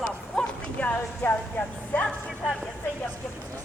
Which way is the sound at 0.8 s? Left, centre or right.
Left.